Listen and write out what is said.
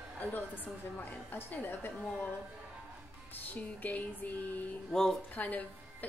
A lot of the songs I've been writing, I don't know, they're a bit more shoegazy, well, kind of.